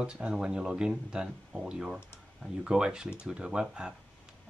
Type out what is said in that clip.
And when you log in, then all your you go actually to the web app.